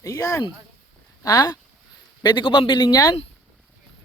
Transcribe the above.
Ayan. Ha? Pwede ko bang bilhin yan?